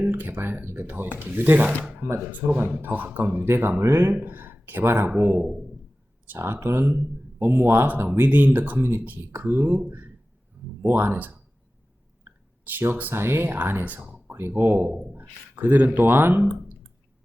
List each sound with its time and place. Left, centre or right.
0.1 s speech: right
3.5 s speech: right
4.1 s speech: right
10.8 s speech: right
14.3 s speech: right